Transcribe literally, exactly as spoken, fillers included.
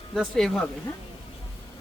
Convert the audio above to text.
Just এভাবে, হ্যাঁ।